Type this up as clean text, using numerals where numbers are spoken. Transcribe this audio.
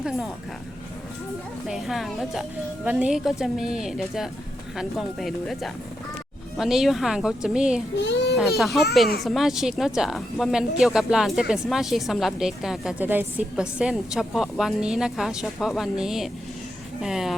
ข้างนอกค่ะ ในห้างเนาะจ้ะวันนี้ก็จะมีเดี๋ยวจะหันกล้องไปให้ดูแล้วจ้ะ วันนี้อยู่ห้างเขาจะมี ถ้าเขาเป็นสมาชิกเนาะจ้ะว่าแมันเกี่ยวกับร้านแต่เป็นสมาชิกสำหรับเด็กก็จะได้10%เฉพาะวันนี้นะคะ เฉพาะวันนี้